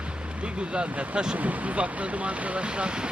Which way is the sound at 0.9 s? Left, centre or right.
Right.